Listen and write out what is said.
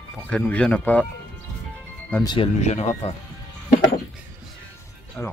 Pour qu'elle ne nous gêne pas, même si elle ne nous gênera pas. Alors,